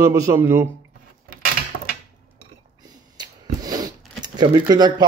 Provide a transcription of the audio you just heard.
Up with something new. Can we connect?